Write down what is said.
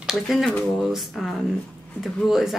Within the rules, the rule is